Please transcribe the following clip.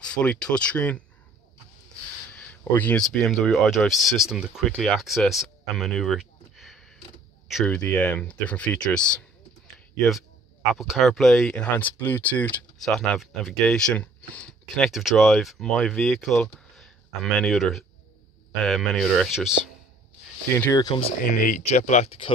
Fully touchscreen, or you can use the BMW iDrive system to quickly access and maneuver through the different features. You have Apple CarPlay, enhanced Bluetooth, sat-nav navigation, ConnectedDrive, My Vehicle, and many other extras. The interior comes in a jet black.